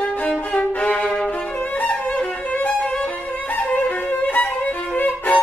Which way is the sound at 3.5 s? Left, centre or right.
Left.